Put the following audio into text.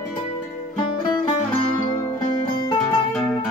(no speech)